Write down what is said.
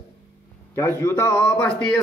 کیٛازِ یوٗتاہ آب آسہِ تیز۔